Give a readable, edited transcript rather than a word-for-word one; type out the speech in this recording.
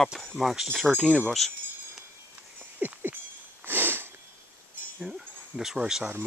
Up amongst the 13 of us. Yeah, that's where I saw the